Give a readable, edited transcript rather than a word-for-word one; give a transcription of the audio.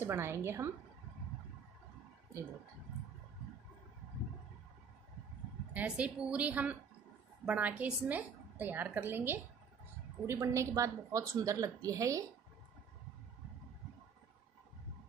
बनाएंगे हम। ये देखो ऐसे ही पूरी हम बना के इसमें तैयार कर लेंगे। पूरी बनने के बाद बहुत सुंदर लगती है ये।